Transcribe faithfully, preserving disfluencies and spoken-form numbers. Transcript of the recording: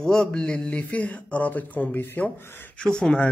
هو باللي اللي فيه raté combustion. شوفوا معانا.